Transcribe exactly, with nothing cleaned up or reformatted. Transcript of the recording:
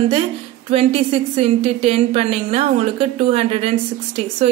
வந்து twenty six into ten பண்ணிங்கன்னா உங்களுக்கு two hundred and sixty. So.